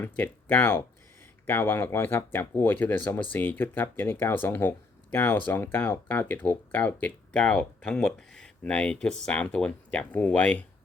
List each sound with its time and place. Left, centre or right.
0.0 s speech: left